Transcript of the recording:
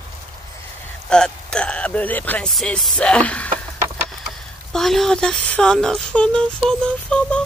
À table les princesses. Bon alors, on a faim, on a faim, on a faim, on a faim, on a